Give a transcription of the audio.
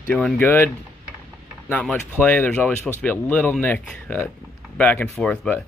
Doing good. Not much play. There's always supposed to be a little nick back and forth, but